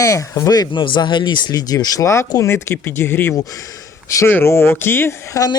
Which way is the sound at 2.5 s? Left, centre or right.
Left.